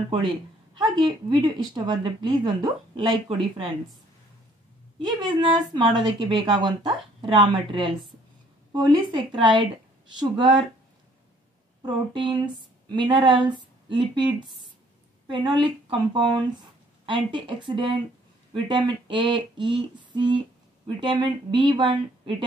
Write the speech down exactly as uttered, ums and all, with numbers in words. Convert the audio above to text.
ಮಾಡ್ಕೊಳ್ಳಿ. ಹಾಗೆ ವಿಡಿಯೋ ಇಷ್ಟವಾದರೆ ಪ್ಲೀಸ್ ಒಂದು ಲೈಕ್ ಕೊಡಿ ಫ್ರೆಂಡ್ಸ್. ಈ ಬಿಸ್ನೆಸ್ ಮಾಡೋದಕ್ಕೆ ಬೇಕಾಗುವಂಥ raw materials: polysaccharide, sugar, proteins, minerals, lipids, phenolic compounds, antioxidant, vitamin A, E, C, vitamin B one, vitamin.